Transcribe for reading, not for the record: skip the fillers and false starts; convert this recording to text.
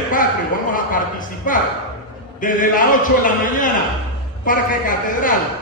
Patrio, vamos a participar desde las 8 de la mañana, Parque Catedral.